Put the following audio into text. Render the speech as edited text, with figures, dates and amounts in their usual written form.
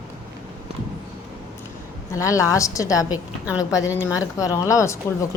அதெல்லாம் last topic. நம்மளுக்கு 15 mark வரும்ல ஸ்கூல் புக்கில்.